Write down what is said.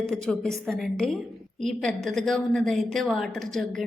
అయితే చూపిస్తానండి. ఈ పెద్దదిగా ఉన్నదైతే వాటర్ జగ్.